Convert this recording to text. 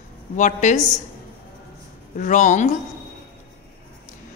What is wrong?